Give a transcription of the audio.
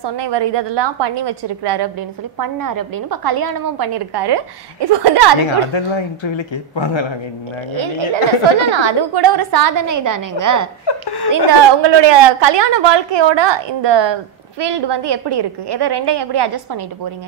சொன்ன இவர் இதெல்லாம் பண்ணி வச்சிருக்கிறாரு அப்படின்னு சொல்லி பண்ணாரு அப்படின்னு இப்ப கல்யாணமும் பண்ணிருக்காரு. இப்போ வந்து அது அதெல்லாம் இன்டர்வியூல கேட்பாங்களாங்க? இல்ல இல்ல சொல்லலாம், அது கூட ஒரு சாதனை தானேங்க. இந்த உங்களுடைய கல்யாண வாழ்க்கையோட இந்த ஃபீல்டு வந்து எப்படி இருக்கு? எதை ரெண்டையும் எப்படி அட்ஜஸ்ட் பண்ணிட்டு போறீங்க?